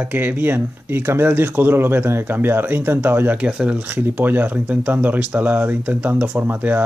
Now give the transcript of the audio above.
Que bien, y cambiar el disco duro lo voy a tener que cambiar. He intentado ya aquí hacer el gilipollas, intentando reinstalar, intentando formatear.